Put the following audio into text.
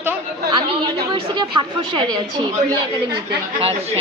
আমি university of হার্টফোর্ডশায়ারে আছি, ভুইয়া একাডেমিতে। আচ্ছা।